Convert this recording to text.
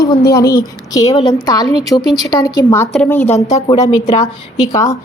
ఉంది అని కేవలం తాళిని చూపించటానికి మాత్రమే ఇదంతా కూడా మిత్ర. ఇక.